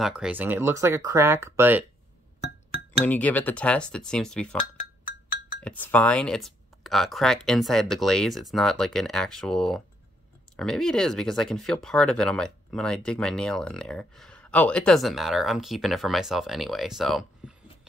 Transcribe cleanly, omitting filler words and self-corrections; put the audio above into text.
Not crazing. It looks like a crack, but when you give it the test, it seems to be fine. It's fine. It's a crack inside the glaze. It's not like an actual, or maybe it is because I can feel part of it on my, when I dig my nail in there. Oh, it doesn't matter. I'm keeping it for myself anyway, so.